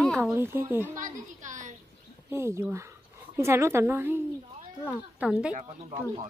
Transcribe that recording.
Cầu đi thế gì? Cái gì à? Mình xài lúc tao nói tòn đấy.